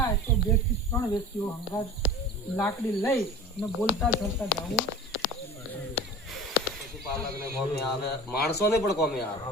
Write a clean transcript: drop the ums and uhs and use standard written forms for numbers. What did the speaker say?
તો 2 થી 3 વ્યક્તિઓ હંગાત લાકડી લઈ અને બોલતા ચાલતા જવું. પશુપાલકને કોમે આવે, માણસોને પણ કોમે આવે.